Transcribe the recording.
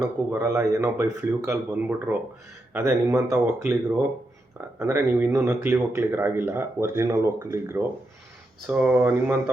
ಕಾರಣಕ್ಕೂ ಬರಲ್ಲ, ಏನೋ ಬೈ ಫ್ಲೂಕಲ್ಲಿ ಬಂದ್ಬಿಟ್ರು. ಅದೇ ನಿಮ್ಮಂಥ ಒಕ್ಕಲಿಗರು, ಅಂದರೆ ನೀವು ಇನ್ನೂ ನಕಲಿ ಒಕ್ಕಲಿಗರಾಗಿಲ್ಲ, ಒರ್ಜಿನಲ್ ಒಕ್ಕಲಿಗರು. ಸೊ ನಿಮ್ಮಂಥ.